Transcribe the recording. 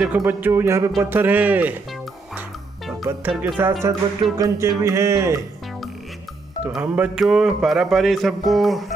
देखो बच्चों, यहाँ पे पत्थर है और पत्थर के साथ साथ बच्चों कंचे भी है। तो हम बच्चों पारा पारी सबको।